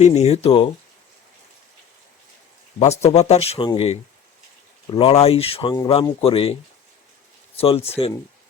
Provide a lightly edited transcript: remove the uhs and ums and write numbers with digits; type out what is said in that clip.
প্রতিনিয়ত বাস্তবতার সঙ্গে লড়াই সংগ্রাম করে চলছেন।